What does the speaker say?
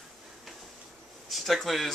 She technically is.